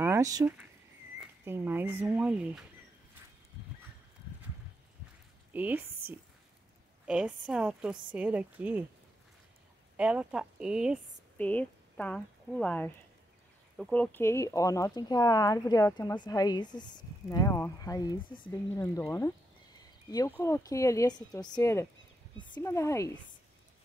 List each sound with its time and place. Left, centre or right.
0.0 s speech: centre
5.5 s speech: centre
7.1 s a woman's voice: centre
9.9 s speech: centre
18.7 s a sound: centre
20.3 s speech: centre